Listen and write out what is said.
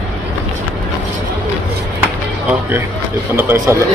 Okay, dito na tayo sa loob.